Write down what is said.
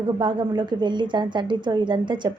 భాగంలోకి వెళ్ళి తన తండ్రితో ఇదంతా.